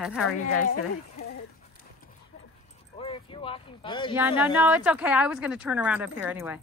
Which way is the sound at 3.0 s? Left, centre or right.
Centre.